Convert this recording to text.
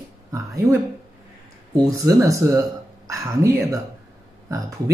啊，因为五职呢是行业的普遍。